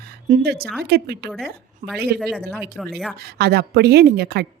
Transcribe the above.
இந்த ஜாக்கெட் பிட்டோட வளையல்கள் அதெல்லாம் வைக்கிறோம் இல்லையா, அதை அப்படியே நீங்கள் கட்